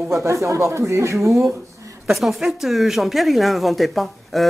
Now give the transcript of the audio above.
On voit passer encore tous les jours. Parce qu'en fait, Jean-Pierre, il n'inventait pas.